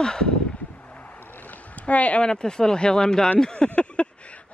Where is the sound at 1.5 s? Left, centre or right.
Left.